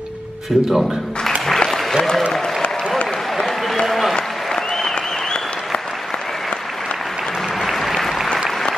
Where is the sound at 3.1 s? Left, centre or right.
Centre.